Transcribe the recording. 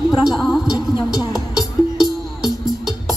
ប្រុសល្អភ្លេចខ្ញុំចា។